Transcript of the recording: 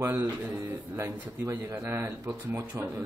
Cual la iniciativa llegará el próximo 8,